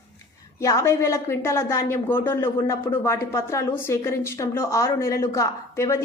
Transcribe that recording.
50,000 క్వింటాల ధాన్యం గోడౌన్లో ఉన్నప్పుడు వాటి పత్రాలు సేకరించడంలో 6 నెలలుగా వ్యవధి.